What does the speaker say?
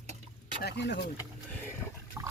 Packing.